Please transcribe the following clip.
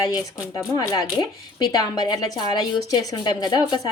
చేసుకుంటామో అలాగే పీతాంబరి అట్లా చాలా యూస్ చేస్తుంటాం కదా. ఒకసారి.